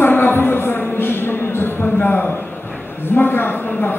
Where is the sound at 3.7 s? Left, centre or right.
Left.